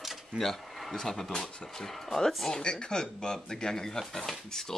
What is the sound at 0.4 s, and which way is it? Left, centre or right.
Speech, centre.